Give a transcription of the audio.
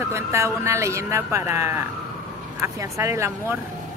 Se cuenta una leyenda para afianzar el amor.